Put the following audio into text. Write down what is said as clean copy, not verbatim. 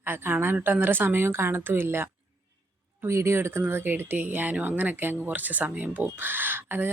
കാണാനൊട്ട് അന്നേരം സമയവും കാണത്തുമില്ല. Video എടുക്കുന്നതൊക്കെ edit ചെയ്യാനും അങ്ങനെയൊക്കെ അങ്ങ് കുറച്ച് സമയം പോവും. അത്.